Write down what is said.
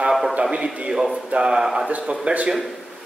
Portability of the desktop version.